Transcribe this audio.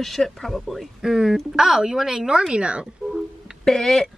Shit, probably. Oh, you want to ignore me now? Bitch.